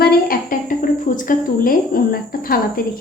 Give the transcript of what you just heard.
এবারে একটা একটা করে ফুচকা তুলে অন্য একটা থালাতে রেখে।